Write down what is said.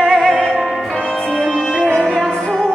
Siempre de azul.